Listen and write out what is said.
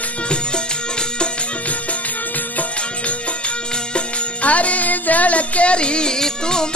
अरे जल केरी तू।